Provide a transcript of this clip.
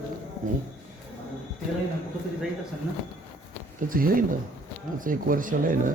हं? त्याला ना कुठंतरी जाईत असेल ना. त्याचं हे आहे ना, त्याचं एक वर्षाला आहे ना.